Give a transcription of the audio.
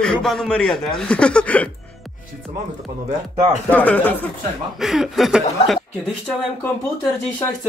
Próba numer 1. Czyli co mamy to, panowie? Tak. Teraz przerwa. Kiedy chciałem komputer, dzisiaj chcę.